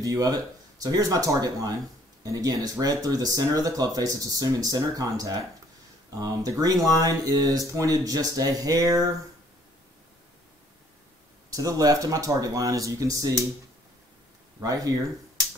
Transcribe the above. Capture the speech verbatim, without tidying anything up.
View of it. So here's my target line. And again, it's red through the center of the club face. It's assuming center contact. Um, the green line is pointed just a hair to the left of my target line, as you can see right here.